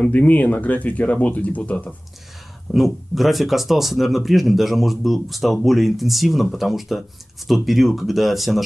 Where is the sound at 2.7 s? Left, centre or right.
Centre.